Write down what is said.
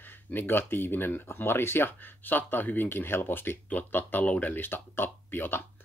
Negatiivinen Marisia saattaa hyvinkin helposti tuottaa taloudellista tappiota.